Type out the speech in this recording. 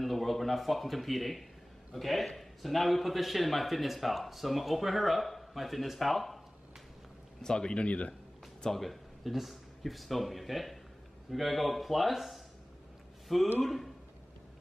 Of the world, we're not fucking competing. Okay? So now we put this shit in MyFitnessPal. So I'm gonna open her up, MyFitnessPal. It's all good, you don't need to, it's all good. So just keep filming me, okay? So we gotta go plus food.